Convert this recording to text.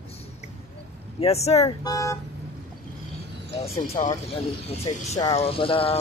Yes, sir. That was him talking. I need to go take a shower. But